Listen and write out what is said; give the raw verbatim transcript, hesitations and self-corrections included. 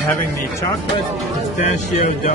Having the chocolate pistachio.